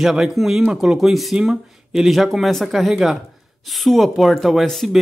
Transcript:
Já vai com imã, colocou em cima, ele já começa a carregar. Sua porta USB.